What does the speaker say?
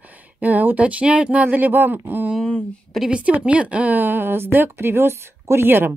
Уточняют, надо ли вам привезти. Вот мне СДЭК привез курьером.